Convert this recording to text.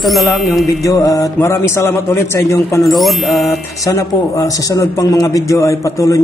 Ito na lang yung video at maraming salamat ulit sa inyong panonood at sana po sa sunod pang mga video ay patuloy.